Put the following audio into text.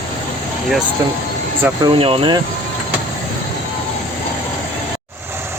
Jestem zapełniony.